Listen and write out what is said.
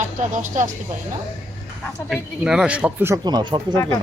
8টা 10টা আসতে পারে না? না না, শক্ত শক্ত না, শক্ত শক্ত না।